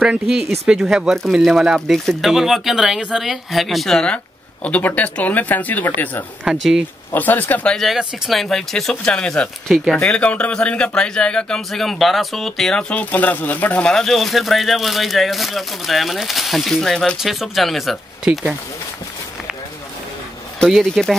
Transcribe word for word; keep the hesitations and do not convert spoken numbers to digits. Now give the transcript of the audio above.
Front ही इस पे जो है वर्क मिलने वाला है, आप देख सकते हैं। डबल वर्क के अंदर आएंगे सर ये हैवी शरारा और दुपट्टे स्टॉल में फैंसी दुपट्टे सर। हाँ जी। और सर इसका प्राइस आएगा six nine five, छह सौ पचानवे सर। ठीक है। रिटेल काउंटर पे सर इनका प्राइस आएगा कम से कम बारह सौ, तेरह सौ, पंद्रह सौ सर, बट हमारा जो होलसेल प्राइस है वो वही जाएगा सर जो आपको बताया मैंने, six nine five, छह सौ पचानवे सर। ठीक है। तो ये देखिए।